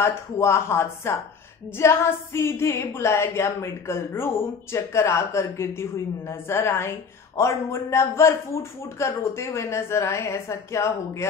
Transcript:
हुआ हादसा, जहां सीधे बुलाया गया मेडिकल रूम, चक्कर आकर गिरती हुई नजर आई और मुनव्वर फूट फूट कर रोते हुए नजर आए। ऐसा क्या हो गया?